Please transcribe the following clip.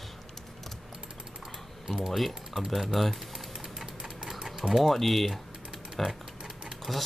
Muori, vabbè, dai. Ma muori. Ecco. Cosa